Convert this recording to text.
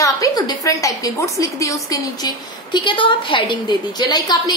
यहाँ पे, तो डिफरेंट टाइप के गुड्स लिख दिए उसके नीचे, ठीक है। तो आप हेडिंग दे दीजिए, लाइक आपने।